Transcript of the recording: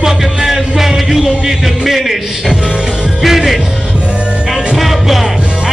Fucking last round, you gon' get diminished. Finished. I'm Popeye.